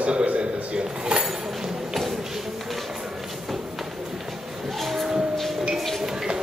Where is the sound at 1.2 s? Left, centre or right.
Centre.